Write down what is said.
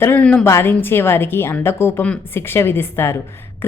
ఇతరులను బాధించే వారికి అంధకూపం శిక్ష విధిస్తారు.